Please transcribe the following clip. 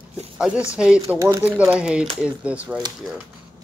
I just hate, the one thing that I hate is this right here.